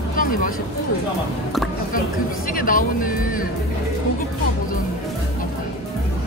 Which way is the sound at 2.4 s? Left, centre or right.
Left.